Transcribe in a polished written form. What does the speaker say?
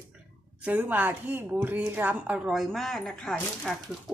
ซื้อมาที่บุรีรัมย์อร่อยมากนะคะนี่ค่ะคือ